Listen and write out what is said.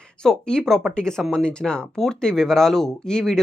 So ఈ ప్రాపర్టీకి సంబంధించిన పూర్తి వివరాలు ఈ వీడియో.